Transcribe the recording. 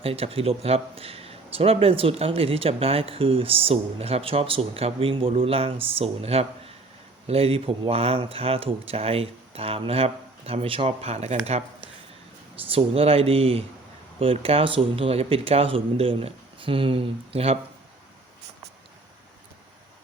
ให้จับที่ลบนะครับ สำหรับเด่นสุดอังกฤษที่จับได้คือ0นะครับชอบ0ครับวิ่งบนรูล่าง0นะครับ เลขที่ผมวางถ้าถูกใจตามนะครับถ้าไม่ชอบผ่านแล้วกันครับ0อะไรดี เปิด 90สงสัยจะปิด 90 เหมือนเดิมเนี่ย นะครับ